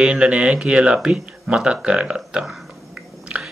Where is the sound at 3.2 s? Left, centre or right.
Centre.